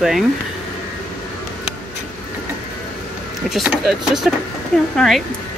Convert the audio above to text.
Thing. It's just a, you know, all right.